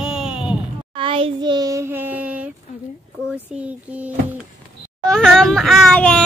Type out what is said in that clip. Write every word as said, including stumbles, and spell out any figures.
Guys ये है कोसी की। तो हम आ गए।